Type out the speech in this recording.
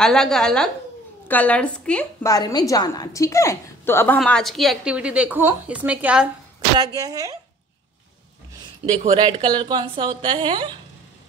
अलग अलग कलर्स के बारे में जाना, ठीक है। तो अब हम आज की एक्टिविटी देखो, इसमें क्या करा गया है। देखो रेड कलर कौन सा होता है?